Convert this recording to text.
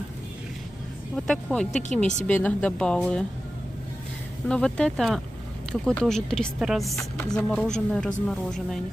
Вот таким я себя иногда балую. Но вот это какой-то уже 300 раз замороженное, размороженное.